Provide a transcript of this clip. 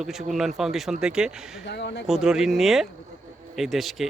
কৃষক উন্নয়ন ফাউন্ডেশন থেকে ক্ষুদ্র ঋণ নিয়ে এই দেশকে।